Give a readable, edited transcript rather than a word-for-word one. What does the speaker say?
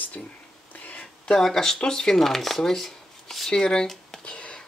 Так, а что с финансовой сферой?